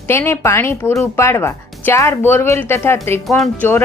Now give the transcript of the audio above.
તેને પાણી પૂરું પાડવા ચાર બોરવેલ તથા ત્રિકોણ ચોરસ.